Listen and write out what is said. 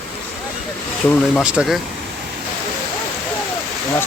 চলুন এই মাছটাকে।